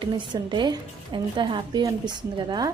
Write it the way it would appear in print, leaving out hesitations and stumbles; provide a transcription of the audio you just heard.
ఇస్తుంటే ఎంత హ్యాపీ అనిపిస్తుంది కదా.